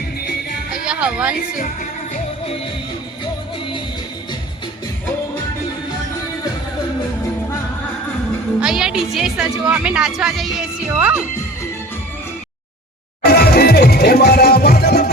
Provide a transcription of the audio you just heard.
અહીંયા હવન છે. અહીંયા ડીજે છે, જો અમે નાચવા જઈએ છીએ હો.